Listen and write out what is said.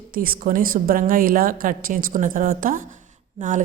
తీసుకొని శుభ్రంగా ఇలా కట్ చేయించుకున్న తర్వాత 4.